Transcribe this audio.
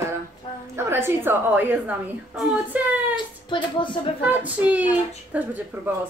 Dobra, czyli co? O, jest z nami. O, cześć! Pójdę po sobie wodę. Hachi! Też będzie próbował.